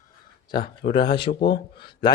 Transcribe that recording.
자, 요래 하시고.